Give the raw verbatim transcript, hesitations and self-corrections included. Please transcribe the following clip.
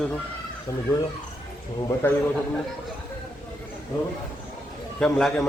છું. તમે જોયો, હું બતાવી રહ્યો છું તમને, બરોબર? કેમ લાગે?